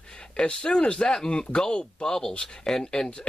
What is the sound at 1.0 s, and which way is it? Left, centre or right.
Speech, centre.